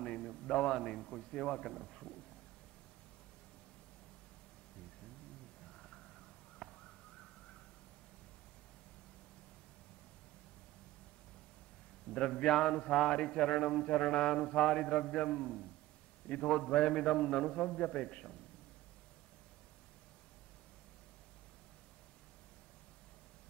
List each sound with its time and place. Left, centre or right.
0.3 s a man's voice: centre
5.7 s a sound: centre
12.1 s a man's voice: left